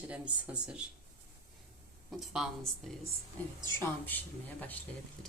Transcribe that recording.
Tenceremiz hazır. Mutfağımızdayız. Evet, şu an pişirmeye başlayabiliriz.